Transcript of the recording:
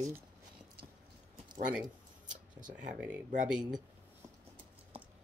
Running. Doesn't have any rubbing.